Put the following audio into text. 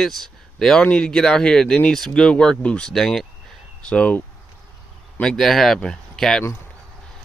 They all need to get out here. They need some good work boots, dang it. So make that happen, Captain.